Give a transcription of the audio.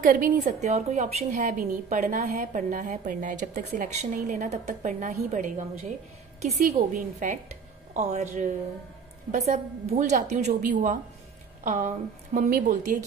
कर भी नहीं सकते और कोई ऑप्शन है भी नहीं। पढ़ना है, पढ़ना है, पढ़ना है। जब तक सिलेक्शन नहीं लेना तब तक पढ़ना ही पड़ेगा मुझे, किसी को भी इनफैक्ट। और बस अब भूल जाती हूँ जो भी हुआ। मम्मी बोलती है कि।